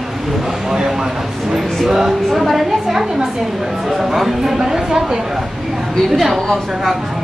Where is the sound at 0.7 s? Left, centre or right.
Centre.